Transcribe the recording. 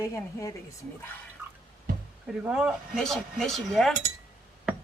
4개는 해야 되겠습니다. 그리고 매실예.